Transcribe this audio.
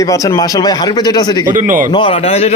পাচ্ছেন মার্শাল ভাই, হাড়ির যেটা আছে এটা কি? ওটা নর। নর। আর ডানে যেটা?